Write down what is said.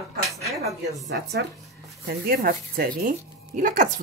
معلقه صغيرة ديال الزعتر كنديرها في التالي. الا.